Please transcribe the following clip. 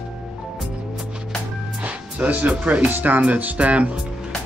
So this is a pretty standard stem.